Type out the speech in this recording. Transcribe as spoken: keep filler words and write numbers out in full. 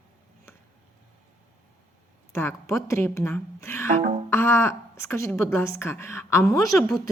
Так, потрібна. А скажіть, будь ласка, а може бути